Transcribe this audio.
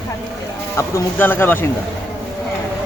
আপনি তো মুগদা এলাকার বাসিন্দা।